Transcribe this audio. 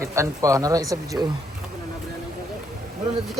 Kitaan pa nara isa video. Mura na.